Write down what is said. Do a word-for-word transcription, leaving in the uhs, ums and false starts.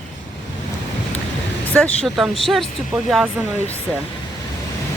Все, що там з шерстю пов'язано, і все.